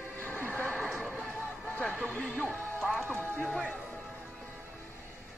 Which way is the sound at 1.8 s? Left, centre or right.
Left.